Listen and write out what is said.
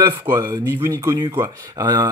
Neuf, quoi, ni vu ni connu, quoi.